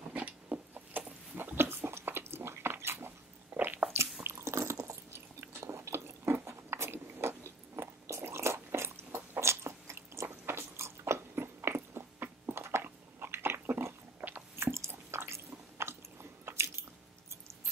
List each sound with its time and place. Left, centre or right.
0.1 s a sound: right
0.7 s biting: right
4.2 s biting: right
14.2 s squish: right
14.6 s chewing: right